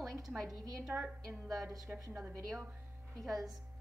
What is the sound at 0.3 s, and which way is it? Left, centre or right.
A woman's voice, centre.